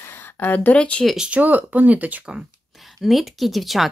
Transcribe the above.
До речі, що по ниточкам? Нитки, дівчата,